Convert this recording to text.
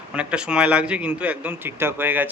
অনেকটা সময় লাগছে, কিন্তু একদম ঠিকঠাক হয়ে গেছে।